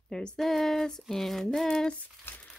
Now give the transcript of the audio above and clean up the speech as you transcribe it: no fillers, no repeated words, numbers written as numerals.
There's this and this.